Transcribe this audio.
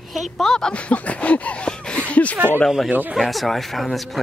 Hey, Bob, I'm You just fall down the hill. Yeah, so I found this place.